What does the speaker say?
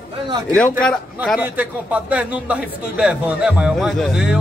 Ele é um cara. Nós queríamos ter comprado 10 números da rifa do Ibevan, né, maior? Mas não deu.